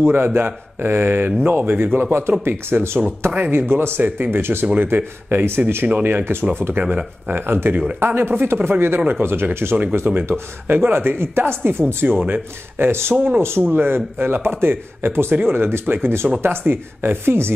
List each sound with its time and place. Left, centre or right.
0.0 s speech: right
6.7 s speech: right
7.2 s speech: right
13.6 s speech: right